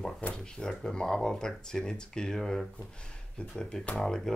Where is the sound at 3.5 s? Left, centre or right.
Left.